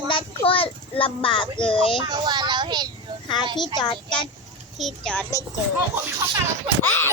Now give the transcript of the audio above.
นั้นโคตรลำบากเลย เพราะว่าเราเห็นรถ หาที่จอดกันที่จอดไม่เจอ